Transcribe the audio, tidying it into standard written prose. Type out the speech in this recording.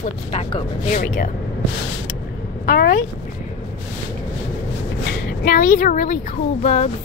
Flips back over. There we go. Alright. Now these are really cool bugs.